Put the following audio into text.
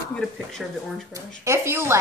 Get a picture of the Orange Crush. If you